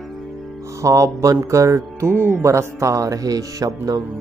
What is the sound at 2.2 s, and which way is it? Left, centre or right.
Speech, right.